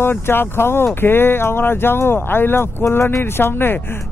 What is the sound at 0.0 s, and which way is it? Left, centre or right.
Speech, left.